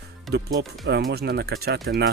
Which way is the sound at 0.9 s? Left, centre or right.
Right.